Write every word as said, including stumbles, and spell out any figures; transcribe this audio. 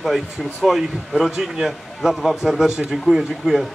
Tutaj wśród swoich, rodzinnie. Za to Wam serdecznie dziękuję. Dziękuję.